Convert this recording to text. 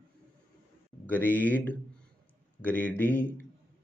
Greed, greedy.